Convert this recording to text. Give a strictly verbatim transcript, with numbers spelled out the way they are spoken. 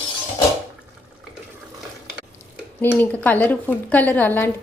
నేను ఇంకా colour, food colour అలాంటి.